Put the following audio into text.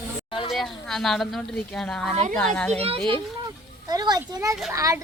ഞങ്ങളിത് നടന്നുകൊണ്ടിരിക്കുകയാണ് ആനയെ കാണാൻ വേണ്ടി. ഒരു കൊച്ചിനെ.